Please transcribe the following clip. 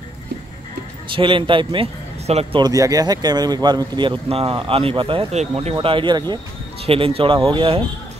6 लेन type में सड़क तोड़ दिया गया है। कैमरे में एक बार में क्लियर उतना आ नहीं पाता है, तो एक मोटी मोटा आइडिया रखिए, 6 लेन चौड़ा हो गया है।